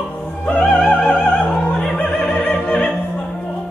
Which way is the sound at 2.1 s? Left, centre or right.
Centre.